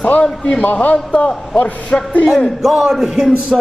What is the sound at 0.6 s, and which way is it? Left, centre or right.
Speech, left.